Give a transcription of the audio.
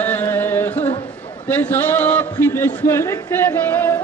Des eaux privées soient l'éclaireur.